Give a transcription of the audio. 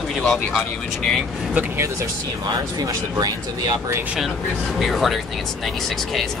We do all the audio engineering. Look in here, those are CMRs, pretty much the brains of the operation. We record everything. It's 96K, it's